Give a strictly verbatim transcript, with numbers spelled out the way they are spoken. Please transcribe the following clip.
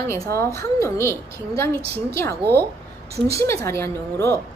에서 황룡이 굉장히 진귀하고 중심에 자리한 용으로.